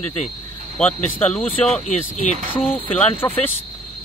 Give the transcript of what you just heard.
But Mr. Lucio is a true philanthropist.